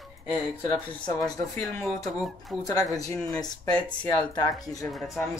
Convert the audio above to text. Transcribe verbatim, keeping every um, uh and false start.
Yy, która przeczytała do filmu. To był półtora godzinny specjal taki, że wracamy.